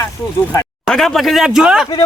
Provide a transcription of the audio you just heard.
તું જો ખાલી. હગા પકડી રાખજો હો. પકડી.